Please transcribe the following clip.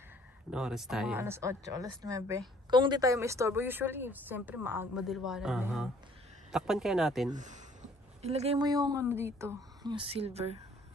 Ano oras tayo? Mga alas 8, alas 9. Kung di tayo maistorbo, usually, siyempre madilwanag na yun. Takpan kaya natin. Ilagay mo yung ano dito, yung silver.